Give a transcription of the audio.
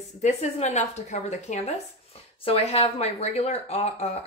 This isn't enough to cover the canvas, so I have my regular